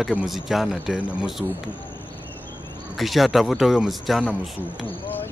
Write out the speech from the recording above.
Msichana tena msupu. Ukishatafuta huyo msichana msupu.